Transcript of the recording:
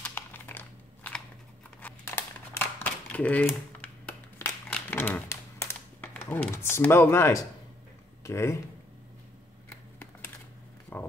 Okay. Oh, it smells nice. Okay. Oh,